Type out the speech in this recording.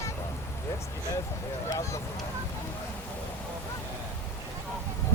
Jest?